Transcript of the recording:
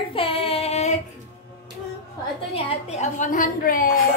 Perfect! So, ito ni ate ang 100.